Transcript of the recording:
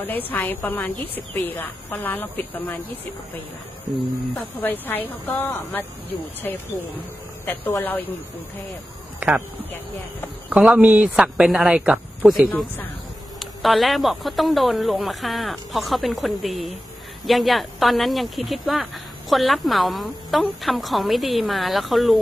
ได้ใช้ประมาณ 20 ปีละเพราะร้านเราปิดประมาณ 20 กว่าปีละ แต่พอไปใช้เขาก็มาอยู่ชัยภูมิ แต่ตัวเรายังอยู่กรุงเทพ ครับ แยกกัน ของเรามีศักดิ์เป็นอะไรกับผู้เสียชีวิต เป็นน้องสาว ตอนแรกบอกเขาต้องโดนลวงมาฆ่า เพราะเขาเป็นคนดี ยังตอนนั้นยังคิดว่าคนรับเหมาต้องทำของไม่ดีมาแล้วเขารู้